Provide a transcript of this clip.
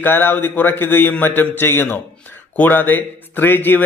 കാലാവധി കുറയ്ക്കുകയും മറ്റും ചെയ്യുന്നു. കൂടാതെ സ്ത്രീ.